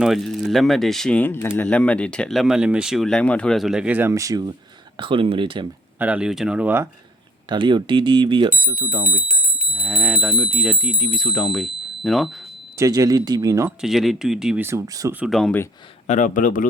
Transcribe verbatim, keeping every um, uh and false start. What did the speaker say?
တော့လက်မှတ်တွေရှိရင်လက်မှတ်တွေထည့်လက်မှတ်လည်းမရှိဘူးလိုင်းမထိုးတယ်ဆိုလည်းကိစ္စမရှိဘူးအခုလိုမျိုးလေးထည့်မယ်အဲ့ဒါလေးကိုကျွန်တော်တို့ကဒါလေးကိုတီးတီးပြီးတော့ဆုဆုတောင်းပေးအဲဒါမျိုးတီးတယ်တီးတီးပြီးဆုတောင်းပေးနော်ကျဲကျဲလေးတီးပြီးနော်ကျဲကျဲလေးတီးတီးပြီးဆုဆုဆုတောင်းပေးအဲ့တော့ဘလို့ဘလို့။